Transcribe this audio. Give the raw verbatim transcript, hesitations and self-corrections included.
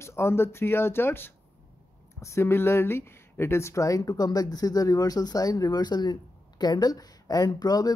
On the three hour charts. Similarly, it is trying to come back. This is the reversal sign, reversal candle, and probably.